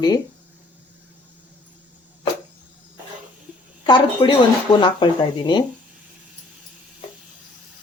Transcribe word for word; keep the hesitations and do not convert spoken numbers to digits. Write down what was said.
ಖಾರದ ಪುಡಿ ಒಂದು ಸ್ಪೂನ್ ಹಾಕ್ಕೊಳ್ತಾ ಇದ್ದೀನಿ.